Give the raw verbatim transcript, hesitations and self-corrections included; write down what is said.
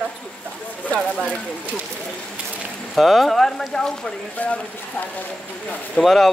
સાડા બારે. हाँ. સવારમાં જવું પડે, બરાબર છે, સાત વાગે. तुम्हारा।